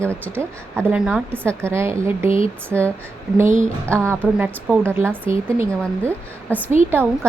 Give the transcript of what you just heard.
வச்சுட்டு அதில் நாட்டு சர்க்கரை இல்லை டேட்ஸு, நெய், அப்புறம் நட்ஸ் பவுடர்லாம் சேர்த்து நீங்கள் வந்து ஸ்வீட்டாகவும்.